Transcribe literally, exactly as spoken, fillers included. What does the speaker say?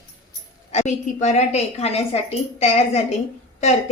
मेथी पराठे खाण्यासाठी तयार झाले. तर.